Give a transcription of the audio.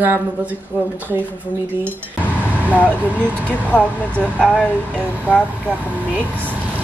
Wat ik gewoon moet geven aan familie. Nou, ik heb nu het kip gehakt met de ui en paprika gemixt.